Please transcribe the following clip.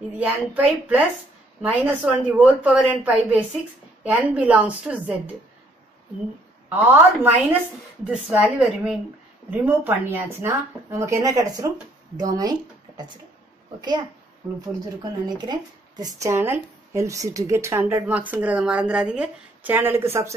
இது n pi plus minus 1 the whole power n pi by 6, n belongs to Z. R minus this value remove பண்ணியாச்சுன்னா நமக்கு என்ன கிடைச்சிரும்? Domain கிடைச்சிரும். Okay, உங்களுக்கு புரிஞ்சிருக்கும்னு நினைக்கிறேன். This channel helps you to get 100 மார்க்ஸுங்கிறத மறந்துடாதீங்க. சேனலுக்கு சப்ஸ்கிரைப்.